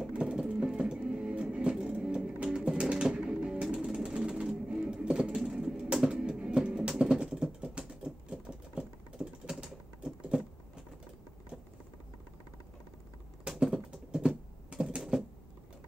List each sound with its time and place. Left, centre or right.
0.1 s music: centre
2.8 s a sound: centre
3.7 s sewing machine: centre
6.1 s music: centre
7.7 s typing: centre
13.5 s typing: centre